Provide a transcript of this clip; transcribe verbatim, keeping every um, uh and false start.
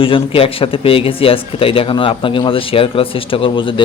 দুজনকে একসাথে পেয়ে গেছি আজকে, তাই দেখানোর আপনাদের মাঝে শেয়ার করার চেষ্টা করবো যে।